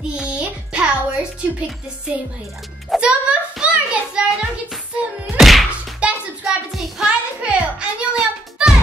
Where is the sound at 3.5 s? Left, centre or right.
Centre.